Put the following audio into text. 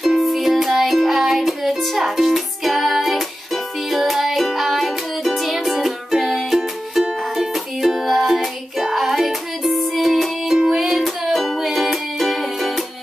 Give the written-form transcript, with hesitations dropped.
I feel like I could touch the sky. I feel like I could dance in the rain. I feel like I could sing with the wind.